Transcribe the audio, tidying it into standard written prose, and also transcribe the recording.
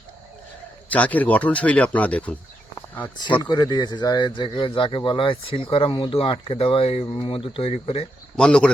চাকের গঠনশৈলী আপনারা দেখুন। আর সিল করে দিয়েছে, যাকে বলা হয় সিল করা মধু আটকে দেওয়া, এই মধু তৈরি করে বন্ধ করে।